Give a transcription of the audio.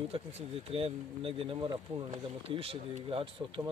Utakmice gdje trener negdje ne mora puno ni da motiviše, gdje igrači su automatski.